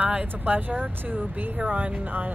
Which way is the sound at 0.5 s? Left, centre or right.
Right.